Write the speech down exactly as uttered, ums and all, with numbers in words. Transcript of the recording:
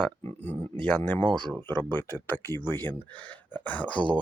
м, я не можу зробити такий вигін.